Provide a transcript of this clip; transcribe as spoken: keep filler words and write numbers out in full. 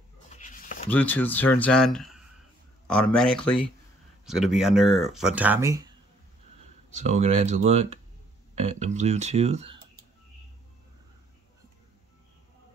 Bluetooth turns on automatically. It's gonna be under Votomy. So we're gonna have to look at the Bluetooth.